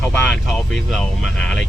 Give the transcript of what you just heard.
เข้าบ้านเข้าออฟฟิศเรามาหาอะไร